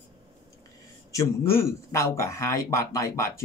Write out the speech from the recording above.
ជំងឺក្តៅក្រហាយបាតដៃបាតជើង។